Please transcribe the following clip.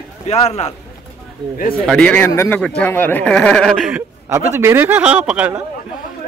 प्यार नाल। अड़िया के अंदर ना कुछ हमारे। अबे तो मेरे का हाँ पकड़ ला।